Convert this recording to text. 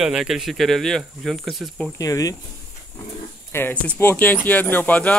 Ó, naquele chiqueiro ali, ó, junto com esses porquinhos ali. É, esses porquinhos aqui é do meu padrasto.